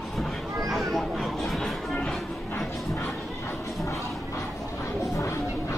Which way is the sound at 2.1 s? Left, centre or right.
Centre.